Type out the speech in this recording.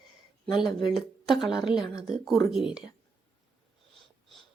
നല്ല വെളുത്ത കളറിലാണത് കുറുകി വരിക.